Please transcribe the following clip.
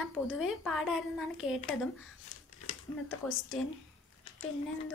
പൊതുവേ പാടായിരുന്നെന്നാണ് കേട്ടതും ഇന്നത്തെ ക്വസ്റ്റ്യൻ. പിന്നെ.